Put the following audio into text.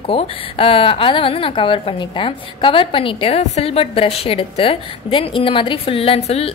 அதை வந்து நான் கவர் பண்ணிட்டேன். கவர் பண்ணிவிட்டு ஃபில்பர்ட் ப்ரஷ் எடுத்து தென் இந்த மாதிரி full and full.